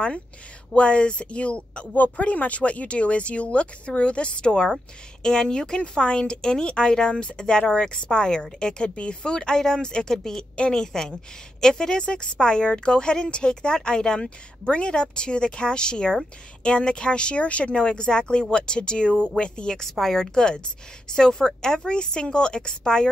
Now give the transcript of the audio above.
Was you, well, pretty much what you do is you look through the store and you can find any items that are expired. It could be food items, it could be anything. If it is expired, go ahead and take that item, bring it up to the cashier, and the cashier should know exactly what to do with the expired goods. So for every single expired